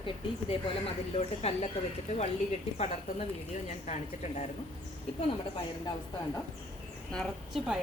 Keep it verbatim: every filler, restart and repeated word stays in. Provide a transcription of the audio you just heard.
കെട്ടി ഇതേപോലെ മതിലിലോട്ട് കല്ലൊക്കെ വെച്ചിട്ട് വള്ളി കെട്ടി പടർത്തുന്ന വീഡിയോ ഞാൻ കാണിച്ചിട്ടുണ്ടായിരുന്നു. ഇപ്പോൾ നമ്മുടെ പയറിന്റെ അവസ്ഥ കണ്ടോ, നിറച്ച് പയർ.